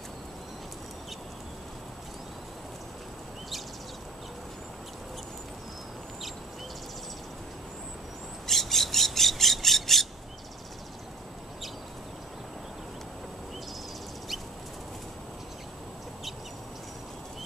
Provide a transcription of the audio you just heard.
(no speech)